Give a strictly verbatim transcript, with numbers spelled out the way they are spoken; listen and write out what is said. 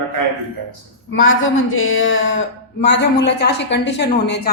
काय अभिप्राय असेल? माझं म्हणजे अं, माझ्या मुलाची अशी कंडिशन होण्याच्या.